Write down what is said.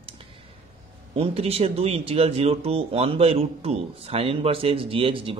29-এর 2, integral 0 to 1 by root 2 sine inverse x dx.